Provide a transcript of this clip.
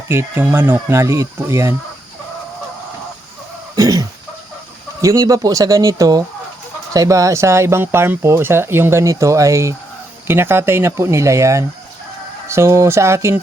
Yung manok, naliit po yan. Yung iba po sa ganito, sa ibang farm po, yung ganito ay kinakatay na po nila yan. So sa akin